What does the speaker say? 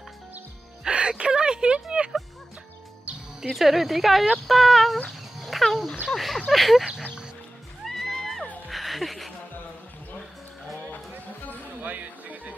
Can I hit you? 네 죄를 네가 알렸다. 탕.